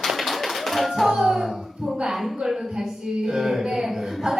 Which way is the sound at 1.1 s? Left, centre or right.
Centre.